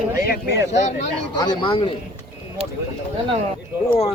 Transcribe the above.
આની માંગણી.